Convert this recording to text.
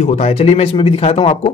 होता है। चलिए मैं इसमें भी दिखाता हूँ आपको।